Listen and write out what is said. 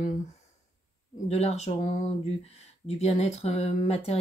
De l'argent, du bien-être matériel.